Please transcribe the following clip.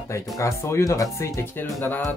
ったりとか、そういうのがついてきてるんだな。